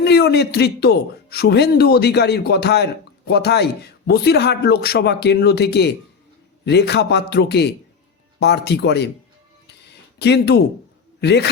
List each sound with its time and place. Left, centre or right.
0.0 s a man's voice: left
10.2 s a man's voice: left